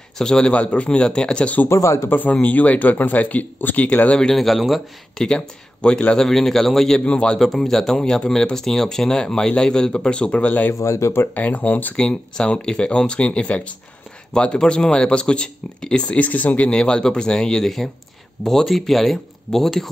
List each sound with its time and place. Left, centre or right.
0.2 s speech: centre
1.7 s speech: left
2.0 s speech: left
4.4 s speech: centre
5.1 s speech: centre
7.1 s speech: centre
7.3 s speech: centre; by 10.7 s left
10.7 s speech: left
11.3 s speech: left
12.0 s speech: centre